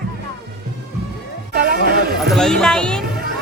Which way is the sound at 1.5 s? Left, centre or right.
Right.